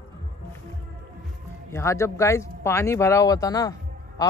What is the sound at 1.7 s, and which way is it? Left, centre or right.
A man's voice, centre.